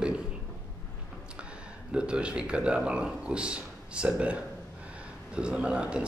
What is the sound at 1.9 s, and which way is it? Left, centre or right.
Speech, centre.